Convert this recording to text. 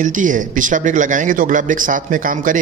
मिलती है। पिछला ब्रेक लगाएंगे तो अगला ब्रेक साथ में काम करेगा।